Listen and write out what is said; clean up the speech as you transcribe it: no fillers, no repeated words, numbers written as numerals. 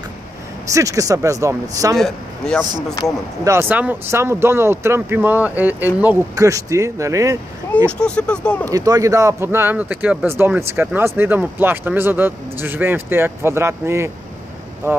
Всички са бездомници. Само, Не, аз съм бездомен. Да, само Доналд Тръмп има много къщи, нали? Що си бездомен? И той ги дава под наем на такива бездомници като нас, ние да му плащаме, за да живеем в тези квадратни.